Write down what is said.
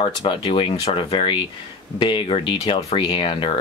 About doing sort of very big or detailed freehand or